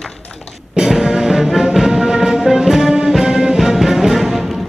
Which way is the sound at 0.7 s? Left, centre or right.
Centre.